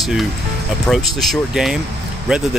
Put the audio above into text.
To approach the short game rather than